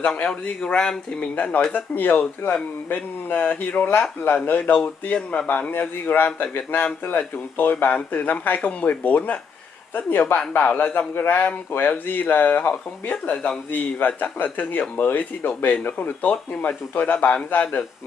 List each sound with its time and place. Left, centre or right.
0.0 s a man's voice: centre; by 4.7 s left
4.8 s a man's voice: left
5.7 s a man's voice: left